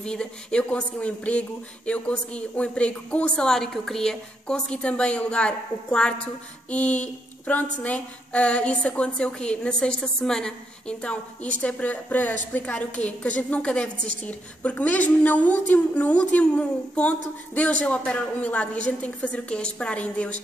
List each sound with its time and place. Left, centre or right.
0.0 s a woman's voice: centre